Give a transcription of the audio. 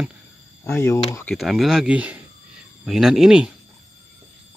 Ayo kita ambil lagi mainan ini.